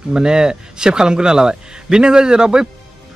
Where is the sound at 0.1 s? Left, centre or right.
Right.